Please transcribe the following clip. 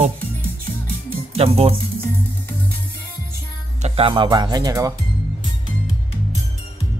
100V. Tất cả màu vàng hết nha các bác.